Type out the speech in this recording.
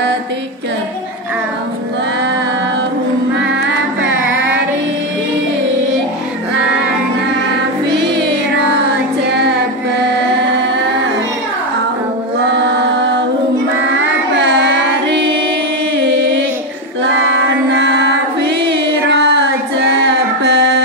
Tiga. Allahumma barik lana fi Rajab. Allahumma barik lana fi Rajab.